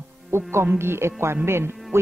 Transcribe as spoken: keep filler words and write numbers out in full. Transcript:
有公义的冠冕。